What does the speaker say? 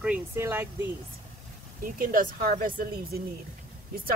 Green, say like these. You can just harvest the leaves you need. You start.